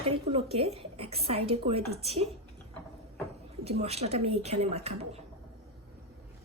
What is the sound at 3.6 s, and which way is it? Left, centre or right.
A woman's voice, right.